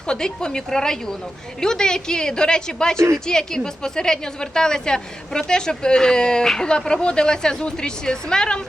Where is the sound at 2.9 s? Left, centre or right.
Right.